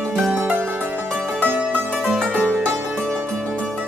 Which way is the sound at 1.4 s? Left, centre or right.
Right.